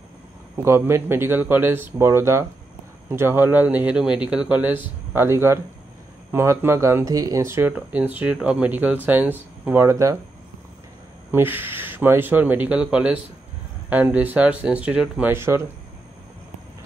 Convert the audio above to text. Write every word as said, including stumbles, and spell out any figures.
Government Medical College Baroda, Jawaharlal Nehru Medical College Aligarh, Mahatma Gandhi Institute Institute of Medical Science Wardha, Mysore Medical College and Research Institute Mysore.